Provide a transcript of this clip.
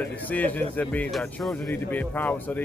Decisions. That means our children need to be empowered so they